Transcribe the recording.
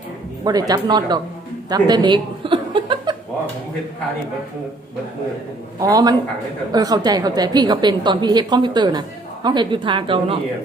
บ่ได้จับน็อตดอก จับแต่เหล็ก เพราะผมเฮ็ดท่านี่เบิดมือเบิดมือ อ๋อมัน เออเข้าใจเข้าใจพี่ก็เป็นตอนพี่เฮ็ดคอมพิวเตอร์นะเขาเฮ็ดอยู่ทาเก่าเนาะ